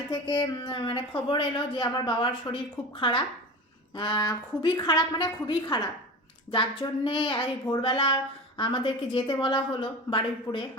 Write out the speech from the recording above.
থেকে মানে খবর এলো যে আমার বাবার শরীর খুব খারাপ, খুবই খারাপ, মানে খুবই খারাপ। যার জন্যে এই ভোরবেলা আমাদেরকে যেতে বলা হলো বারুইপুরে।